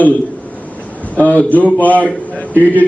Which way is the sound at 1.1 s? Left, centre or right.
Left.